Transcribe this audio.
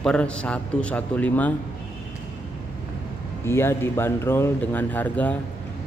Per 115. Ia dibanderol dengan harga